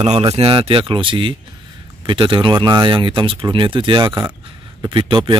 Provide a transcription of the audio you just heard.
Warna orange dia glossy, beda dengan warna yang hitam sebelumnya itu dia agak lebih dop ya.